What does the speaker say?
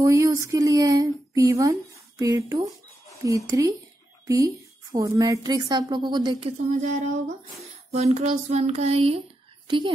ही उसके लिए है, P1, P2, P3, P4। Matrix आप लोगों को देख के समझ आ रहा होगा, 1 × 1 का है ये, ठीक है।